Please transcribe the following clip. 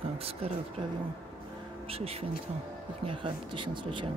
Skara odprawił mszę świętą w dniach tysiąclecia.